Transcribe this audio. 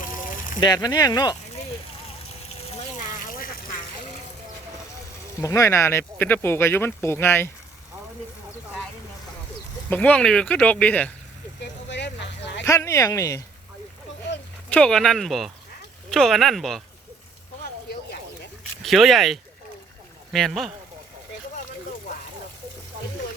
แดดมันแห้งเนาะ อันนี้ ไม่นาเอาไว้จะขาย บักน้อยนาเนี่ยเป็นตะปลูกอายุมันปลูกไง เอาอันนี้ปลูกที่ขายได้ไงบอก บักม่วงนี่ก็ดกดีแท้ เก็บเอาไปได้หนาหลาย พันธุ์อีหยังนี่ โชคอนันต์บ่ โชคอนันต์บ่ เพราะว่าเขียวใหญ่นะ เขียวใหญ่ แม่นบ่ แต่ก็ว่ามันก็หวานหรอกเห็นหน่วย